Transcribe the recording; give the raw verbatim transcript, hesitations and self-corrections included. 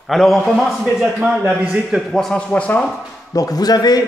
Alors, on commence immédiatement la visite trois cent soixante. Donc, vous avez